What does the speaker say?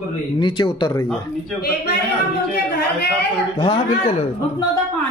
नीचे उतर रही है। नीचे। एक बार हम उनके घर गए। हाँ, बिल्कुल। घुटनों तक पानी।